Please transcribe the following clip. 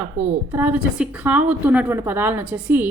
తర్వాత వచ్చేసి ఖా ఒత్తున్నటువంటి పదాలను వచ్చేసి